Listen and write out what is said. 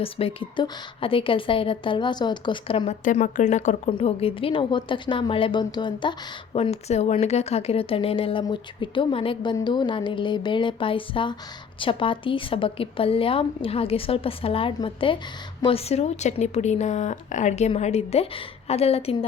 ಬೇಕಿತ್ತು, ಅದೇ ಕೆಲಸ ಇರುತ್ತಲ್ವ. ಸೊ ಅದಕ್ಕೋಸ್ಕರ ಮತ್ತೆ ಮಕ್ಕಳನ್ನ ಕರ್ಕೊಂಡು ಹೋಗಿದ್ವಿ. ನಾವು ಹೋದ ತಕ್ಷಣ ಮಳೆ ಬಂತು ಅಂತ ಒಣಗಕ್ಕೆ ಹಾಕಿರೋ ತಣೆನೆಲ್ಲ ಮುಚ್ಚಿಬಿಟ್ಟು ಮನೆಗೆ ಬಂದು ನಾನಿಲ್ಲಿ ಬೇಳೆ ಪಾಯಸ, ಚಪಾತಿ, ಸಬ್ಬಕ್ಕಿ ಪಲ್ಯ, ಹಾಗೆ ಸ್ವಲ್ಪ ಸಲಾಡ್ ಮತ್ತು ಮೊಸರು, ಚಟ್ನಿ ಪುಡಿನ ಅಡುಗೆ ಮಾಡಿದ್ದೆ. ಅದೆಲ್ಲ ತಿಂದ.